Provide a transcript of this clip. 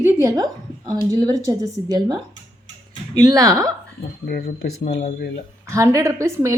ಇದೆಯಲ್ವಾ? Delivery charges ಇದೆಯಲ್ವಾ? ಇಲ್ಲ. 100 ರುಪೀಸ್ ಮೇಲೆ ಆದರೆ ಇಲ್ಲ. 100 ರುಪೀಸ್ ಮೇಲೆ.